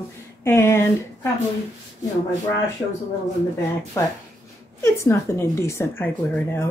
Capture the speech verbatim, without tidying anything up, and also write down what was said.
And probably, you know, my bra shows a little in the back, but it's nothing indecent. I'd wear it out.